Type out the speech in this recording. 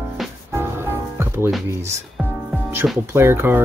A couple of these triple player cards.